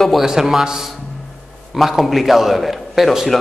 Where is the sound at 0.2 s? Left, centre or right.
Centre.